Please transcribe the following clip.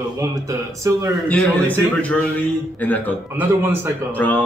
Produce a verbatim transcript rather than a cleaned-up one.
The one with the silver jewelry Yeah, and silver jewelry and like a another one is like a brown.